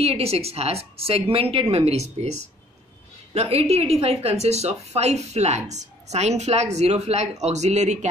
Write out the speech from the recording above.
8086 has segmented memory space. Now 8085 consists of 5 flags: sign flag, zero flag, auxiliary.